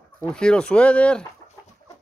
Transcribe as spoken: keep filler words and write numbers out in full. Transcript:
Un giro suéter.